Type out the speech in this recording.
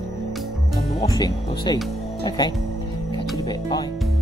done the washing. We'll see. Okay, catch you in a bit. Bye.